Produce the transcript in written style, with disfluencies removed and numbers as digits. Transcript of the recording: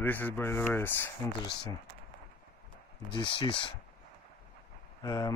This is, by the way, is interesting disease.